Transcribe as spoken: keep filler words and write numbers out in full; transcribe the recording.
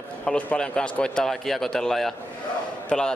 Halus paljon kanssa koittaa vähän kiekotella ja pelata.